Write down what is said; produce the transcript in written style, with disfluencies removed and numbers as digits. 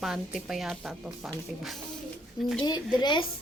Panty pa yata to, panty pa. Hindi, dress.